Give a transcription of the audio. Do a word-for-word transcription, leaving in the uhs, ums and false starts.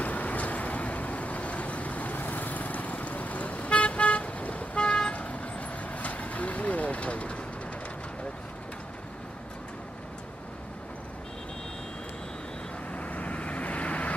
हो भाई।